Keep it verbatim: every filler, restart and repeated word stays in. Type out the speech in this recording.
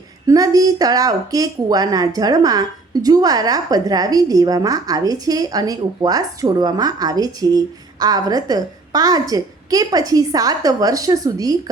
નદી, તળાવ કે કૂવાના જળમાં જુવારા પધરાવી દેવામાં આવે છે અને ઉપવાસ છોડવામાં આવે છે. આ વ્રત પાંચ કે પછી સાત વર્ષ સુધી.